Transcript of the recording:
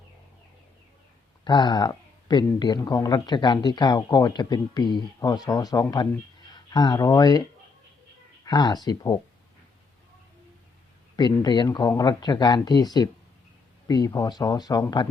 ถ้าเป็นเหรียญของรัชกาลที่ 9 ก็จะเป็นปีพ.ศ. 2556 เป็นเหรียญของรัชกาลที่ 10 ปีพ.ศ.